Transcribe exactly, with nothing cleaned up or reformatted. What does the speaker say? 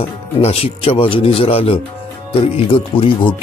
नाशिकच्या बाजूनी जर आलं तर इगतपुरी घोटी.